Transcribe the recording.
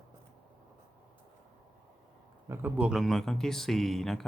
แล้วก็บวกหลักหน่วยครั้งที่ 4 นะครั